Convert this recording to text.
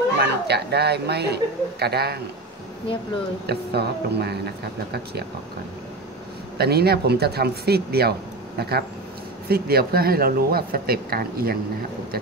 มันจะได้ไม่กระด้าง เงียบเลย จะ soft ลงมานะครับ แล้วก็เขี่ยออกก่อน ตอนนี้เนี่ยผมจะทำซีกเดียวนะครับ ซีกเดียวเพื่อให้เรารู้ว่า step การเอียงนะครับผมจะ